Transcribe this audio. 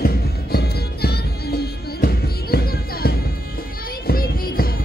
उप कप्तान अनुज पंत एवं कप्तान गायत्री।